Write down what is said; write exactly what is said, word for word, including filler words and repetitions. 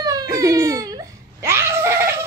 Moment.